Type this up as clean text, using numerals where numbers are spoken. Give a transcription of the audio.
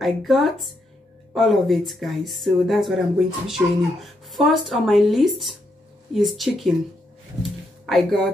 I got all of it, guys. So that's what I'm going to be showing you. First on my list is chicken. I got